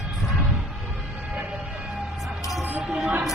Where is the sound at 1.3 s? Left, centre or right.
Right.